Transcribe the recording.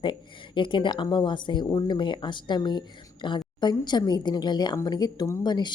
ಏಕೆಂದರೆ ಅಮಾವಾಸ್ಯೆ, ಹುಣ್ಣಿಮೆ, ಅಷ್ಟಮಿ, ಪಂಚಮಿ ದಿನಗಳಲ್ಲಿ ಅಮ್ಮನಿಗೆ ತುಂಬಾ.